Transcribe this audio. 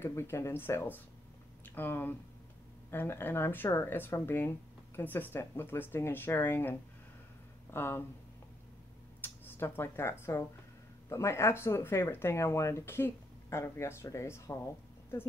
Good weekend in sales. And I'm sure it's from being consistent with listing and sharing and stuff like that. So, but my absolute favorite thing I wanted to keep out of yesterday's haul does